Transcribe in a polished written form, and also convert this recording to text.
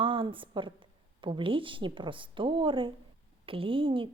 Транспорт, публічні простори, клініки.